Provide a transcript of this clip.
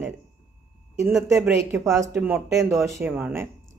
ഇന്നത്തെ ബ്രേക്ക്ഫാസ്റ്റ് മുട്ടയും ദോശയുമാണ്.